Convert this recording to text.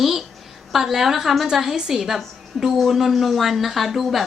นี้ปัดแล้วนะคะ มันจะให้สีแบบดูนวลๆนะคะ ดูแบบ